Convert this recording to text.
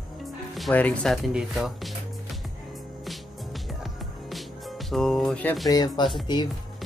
Wiring sa atin dito. Yeah. So, syempre, yung positive.